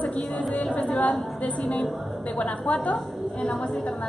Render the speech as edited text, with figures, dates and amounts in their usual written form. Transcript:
Aquí desde el Festival de Cine de Guanajuato, en la muestra internacional.